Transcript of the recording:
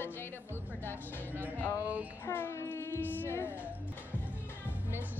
Jada Blue production, okay? Okay. Miss